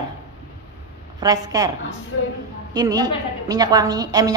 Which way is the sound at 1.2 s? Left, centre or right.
Centre.